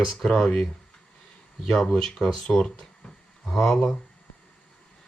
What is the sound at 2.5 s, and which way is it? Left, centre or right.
Speech, left.